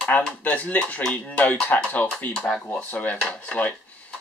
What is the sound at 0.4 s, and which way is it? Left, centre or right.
Speech, left.